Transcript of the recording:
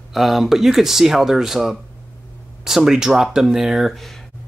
But you could see how there's somebody dropped them there.